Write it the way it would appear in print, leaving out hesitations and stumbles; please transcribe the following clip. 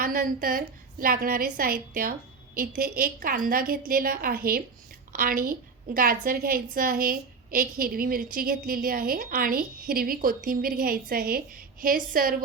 त्यानंतर लागणारे साहित्य, इथे एक कांदा घेतलेला आहे आणि गाजर घ्यायचं आहे, एक हिरवी मिरची घेतलेली आहे आणि हिरवी कोथिंबीर घ्यायचं आहे. हे सर्व.